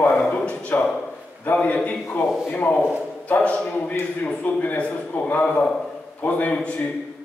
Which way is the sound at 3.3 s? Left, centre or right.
Left.